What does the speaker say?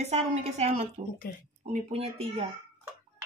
Besar Umi kasih Ahmad tuh. Oke. Umi punya 3.